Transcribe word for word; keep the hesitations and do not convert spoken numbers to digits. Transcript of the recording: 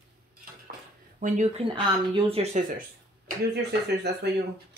When you can um, use your scissors. Use your scissors, that's where you.